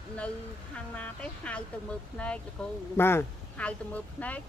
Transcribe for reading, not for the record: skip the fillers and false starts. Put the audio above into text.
នៅខាងណាទេហៅទៅមើលភ្នែកលោកគ្រូ បាទ ហៅទៅមើលភ្នែក។